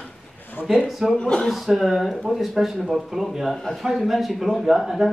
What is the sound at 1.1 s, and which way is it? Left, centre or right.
Speech, left.